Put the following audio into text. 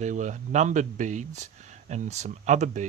There were numbered beads and some other beads.